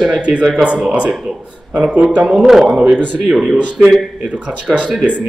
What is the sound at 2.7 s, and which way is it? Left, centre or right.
Speech, right.